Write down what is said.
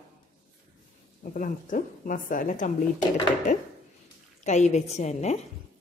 അപ്പോൾ നമുക്ക് മസാല കംപ്ലീറ്റ് എടുത്തിട്ട് കൈ വെച്ച് തന്നെ.